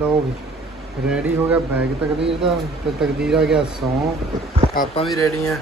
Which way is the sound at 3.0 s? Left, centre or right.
Centre.